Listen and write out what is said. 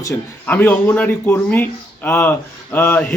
আমি অঙ্গনওয়াড়ি কর্মী।